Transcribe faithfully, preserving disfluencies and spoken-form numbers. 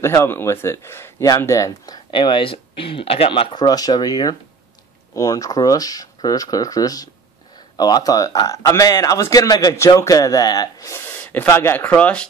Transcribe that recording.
The helmet with it. Yeah, I'm dead. Anyways, I got my crush over here. Orange Crush. Crush, crush, crush. Oh, I thought, I, I man, I was gonna make a joke out of that. If I got crushed.